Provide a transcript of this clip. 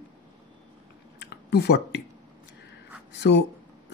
240. So